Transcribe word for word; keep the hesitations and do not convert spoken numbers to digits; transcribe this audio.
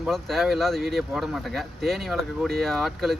பெரும்பாலும் தேவையில்லாத வீடியோ போட மாட்டேங்க. தேனி வளர்க்கக்கூடிய ஆட்களுக்கு.